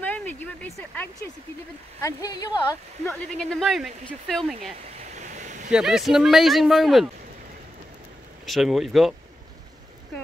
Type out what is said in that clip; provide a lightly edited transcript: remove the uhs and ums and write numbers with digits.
Moment, you wouldn't be so anxious if you live in... And here you are, not living in the moment because you're filming it. Yeah, but it's an amazing moment. Show me what you've got.